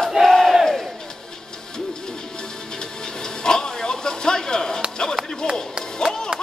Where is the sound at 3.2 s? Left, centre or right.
Left.